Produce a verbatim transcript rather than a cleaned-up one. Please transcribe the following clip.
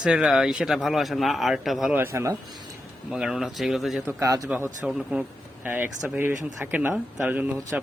ইসেটা ভালো আসে না, আর্টটা ভালো আসে না, কারণ হচ্ছে এগুলোতে যেহেতু কাজ বা হচ্ছে অন্য কোনো এক্সট্রা ভেরিয়েশন থাকে না, তার জন্য হচ্ছে।